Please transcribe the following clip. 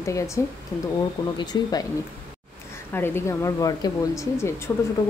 গেছি, কিন্তু ওর কোনো কিছুই পাইনি। আর এদিকে আমার বরকে বলছি যে ছোটো ছোটো।